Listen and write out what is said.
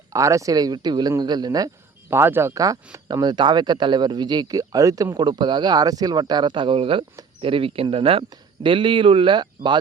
அரசியலை விட்டு விலகுங்கள் என பாஜக நமது தவெக தலைவர் விஜய்க்கு அழுத்தம் கொடுப்பதாக அரசியல் வட்டார தகவல்கள் தெரிவிக்கின்றன. டெல்லியில் உள்ள.